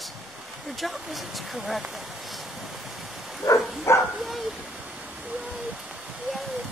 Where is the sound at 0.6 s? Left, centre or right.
Centre.